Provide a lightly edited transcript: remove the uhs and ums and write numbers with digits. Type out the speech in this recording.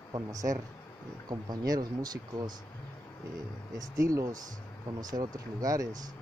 Conocer compañeros músicos, estilos, conocer otros lugares.